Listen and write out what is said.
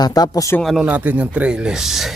Tapos yung ano natin, yung trellis.